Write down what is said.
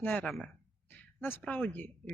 Партнерами. Насправді.